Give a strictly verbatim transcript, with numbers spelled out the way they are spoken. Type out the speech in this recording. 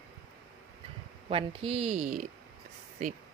วันที่ สิบ